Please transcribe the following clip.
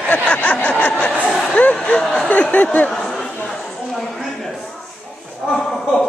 Oh my goodness. Oh.